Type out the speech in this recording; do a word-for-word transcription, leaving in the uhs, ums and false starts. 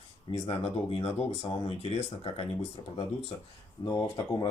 Не знаю, надолго, ненадолго, самому интересно, как они быстро продадутся. Но в таком